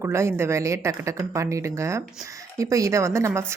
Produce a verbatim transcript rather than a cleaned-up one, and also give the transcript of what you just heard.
இந்த வேலையை டக்கு டக்குன்னு பண்ணிவிடுங்க. இப்போ இதை வந்து நம்ம.